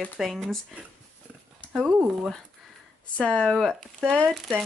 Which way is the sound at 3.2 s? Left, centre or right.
Left.